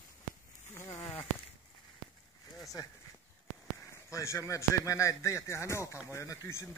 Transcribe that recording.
Ja se. Po ishe me të zhik me nejt deti halota, po jo në tyshin.